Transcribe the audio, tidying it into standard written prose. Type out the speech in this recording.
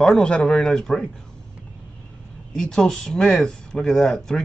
Cardinals had a very nice break. Ito Smith, look at that. 3